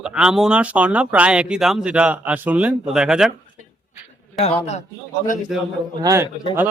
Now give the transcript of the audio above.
আমন আর স্বর্ণা প্রায় একই দাম, যেটা শুনলেন। তো দেখা যাক। হ্যাঁ, ভালো।